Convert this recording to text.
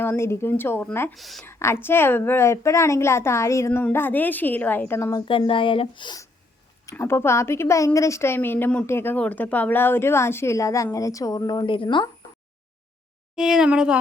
വന്നിരിക്കും ചോറിന്. അച്ഛൻ എപ്പോഴാണെങ്കിലും ആ താഴെ ഇരുന്നുകൊണ്ട് അതേ ശീലമായിട്ട് നമുക്ക് എന്തായാലും. അപ്പോൾ പാപ്പിക്ക് ഭയങ്കര ഇഷ്ടമായി മീനിന്റെ മുട്ടയൊക്കെ കൊടുത്തപ്പോൾ അവൾ ആ ഒരു വാശിയില്ലാതെ അങ്ങനെ ചോറിനുകൊണ്ടിരുന്നു. ഈ നമ്മുടെ.